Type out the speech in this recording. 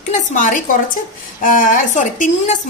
Thickness മാറി കുറച്ച്, sorry, തിന്നസ്.